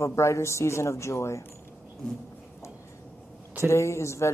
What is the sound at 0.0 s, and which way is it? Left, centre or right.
Speech, left.